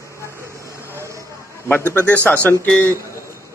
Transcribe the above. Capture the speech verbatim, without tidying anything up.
मध्य प्रदेश शासन के।